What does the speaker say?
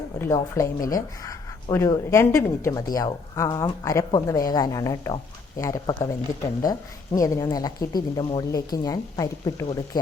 ഒരു ലോ ഫ്ലെയിമിൽ ഒരു 2 മിനിറ്റ് മതിയാവും. ആ അരപ്പൊന്ന് വേകാനാണ് കേട്ടോ. ഈ അരപ്പൊക്കെ വെന്തിട്ടുണ്ട്. ഇനി അതിനെ ഒന്ന് ഇളക്കിയിട്ട് ഇതിന്റെ മുകളിലേക്ക് ഞാൻ പരിപ്പിട്ട് കൊടുക്കുകയാണ്.